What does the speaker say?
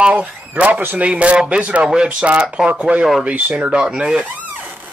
Drop us an email. Visit our website, parkwayrvcenter.net.